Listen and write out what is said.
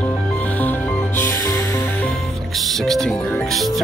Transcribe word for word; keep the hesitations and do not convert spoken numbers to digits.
Like sixteen X.